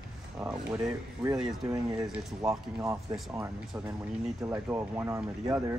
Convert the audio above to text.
What it really is doing is it's locking off this arm. And so then when you need to let go of one arm or the other,